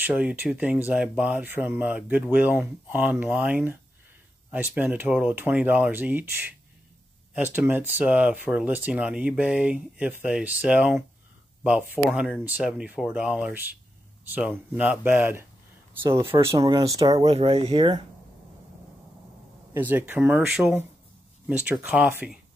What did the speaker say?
Show you two things I bought from Goodwill online. I spent a total of $20 each. Estimates for listing on eBay, if they sell, about $474. So not bad. So the first one we're going to start with right here is a commercial Mr. Coffee.